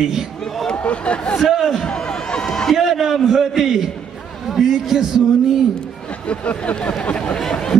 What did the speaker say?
Sir, त्यो नाम हो ती बीके सोनी।